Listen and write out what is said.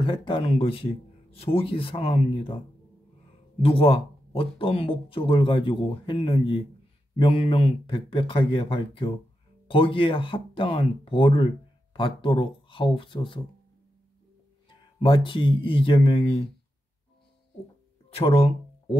했다는 것이 속이 상합니다. 누가 어떤 목적을 가지고 했는지 명명백백하게 밝혀 거기에 합당한 벌을 받도록 하옵소서. 마치 이재명이처럼.